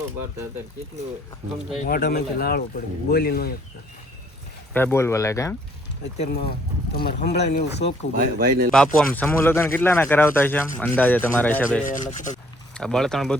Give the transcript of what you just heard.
મોઢામાંથી લાળો પડે, બોલી ન શકતા. કઈ બોલવા લાગે એમ? અત્યારમાં તમારે સંભળાય ને એવું ચોખ્ખું બોલે. બાપુ, આમ સમૂહ લગ્ન કેટલાના કરાવતા છે આમ અંદાજે તમારા હિસાબે? આ બળતણ બધું.